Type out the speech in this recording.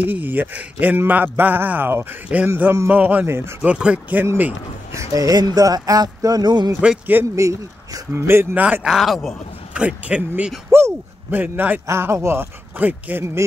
In my bow, in the morning, Lord, quicken me. In the afternoon, quicken me. Midnight hour, quicken me. Woo! Midnight hour, quicken me.